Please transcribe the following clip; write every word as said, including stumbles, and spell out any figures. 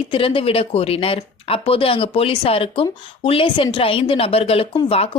திறந்துவிட கோரினர். அப்போது அங்கு போலீசாருக்கும் உள்ளே சென்ற ஐந்து நபர்களுக்கும் வாக்கு.